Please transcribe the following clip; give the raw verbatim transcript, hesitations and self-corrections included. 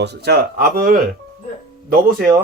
자, 압을 넣어보세요.